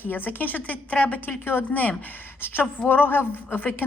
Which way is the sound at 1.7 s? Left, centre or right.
Left.